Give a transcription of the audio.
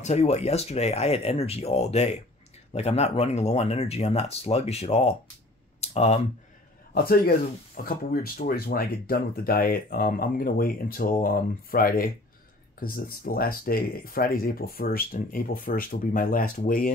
I'll tell you what, yesterday I had energy all day. Like, I'm not running low on energy. I'm not sluggish at all. I'll tell you guys a couple weird stories when I get done with the diet. I'm going to wait until Friday because it's the last day. Friday's April 1st, and April 1st will be my last weigh-in.